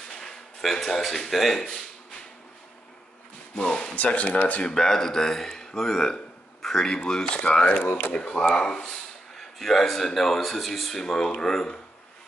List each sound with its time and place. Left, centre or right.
0.2 s a sound: centre
1.3 s speech: centre
3.5 s speech: centre
3.9 s speech: left
4.6 s speech: centre
9.4 s speech: centre